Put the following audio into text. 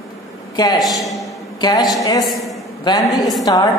Cache. Cache is when we start.